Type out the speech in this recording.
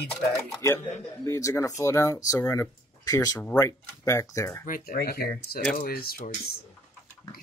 Back. Yep, beads are going to float out, so we're going to pierce right back there. Right there. Okay. Right here. Yep. So O is towards.